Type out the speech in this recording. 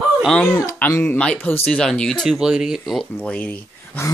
I might post these on YouTube, lady.